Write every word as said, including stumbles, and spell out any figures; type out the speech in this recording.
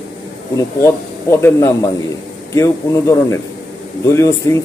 কোনো পদ পদের নাম ভাঙিয়ে কেউ কোনো ধরনের দলীয় শৃঙ্খলা।